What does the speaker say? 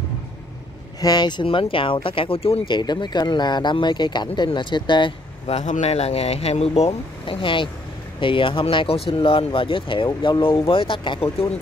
Hai, xin mến chào tất cả cô chú anh chị đến với kênh là Đam mê cây cảnh trên LCT. Và hôm nay là ngày 24 tháng 2. Thì hôm nay con xin lên và giới thiệu giao lưu với tất cả cô chú anh.